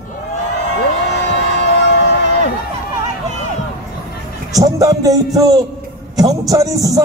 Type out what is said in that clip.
청담게이트 경찰이 수사.